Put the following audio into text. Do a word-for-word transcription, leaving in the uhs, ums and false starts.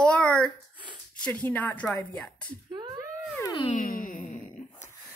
Or should he not drive yet? Hmm.